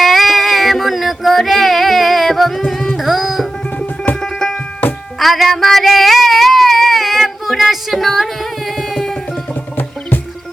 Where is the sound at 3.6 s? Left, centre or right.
Left.